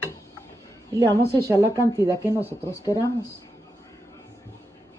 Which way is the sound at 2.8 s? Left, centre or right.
Centre.